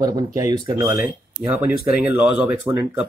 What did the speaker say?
पर अपन क्या यूज करने वाले हैं, यहाँ पर यूज करेंगे laws of exponent का।